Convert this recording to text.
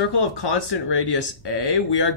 Circle of constant radius A, we are